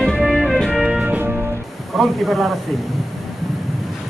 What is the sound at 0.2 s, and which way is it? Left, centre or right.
Music, centre.